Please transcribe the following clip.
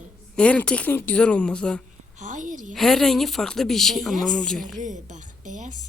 Yani tek renk güzel olmaz ha. Hayır ya. Her rengi farklı bir şey Beyaz anlamı olacak. Sarı bak, beyaz.